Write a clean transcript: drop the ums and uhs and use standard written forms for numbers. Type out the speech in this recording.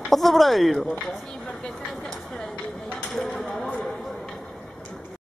Ao Cebreiro. Sí, porque este espera, desde aí.